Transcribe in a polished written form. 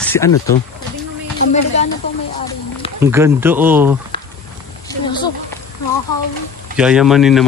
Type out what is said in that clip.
Si ano to? Amerikano pong may-ari niya. Ang ganda oh. Nakakawi. Yayamanin naman.